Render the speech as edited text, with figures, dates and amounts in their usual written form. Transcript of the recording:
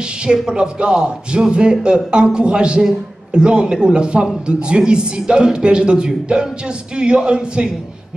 Shepherd of God. Je vais encourager l'homme ou la femme de Dieu ici, tout berger de Dieu. Don't just do your own thing.